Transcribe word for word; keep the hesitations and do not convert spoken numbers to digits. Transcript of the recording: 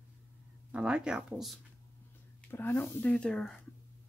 I like apples, but I don't do their